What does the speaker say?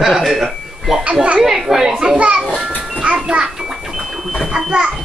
We had quite a team.